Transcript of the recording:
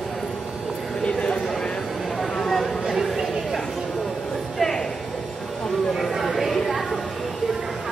What are you doing, Maria?